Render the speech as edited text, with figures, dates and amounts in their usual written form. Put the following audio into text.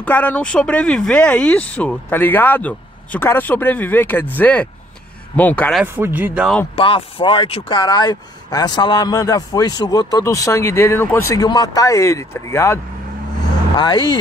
O cara não sobreviver a isso, tá ligado? Se o cara sobreviver, quer dizer... Bom, o cara é fudidão, pá, forte, o caralho. Aí a salamandra foi, sugou todo o sangue dele e não conseguiu matar ele, tá ligado? Aí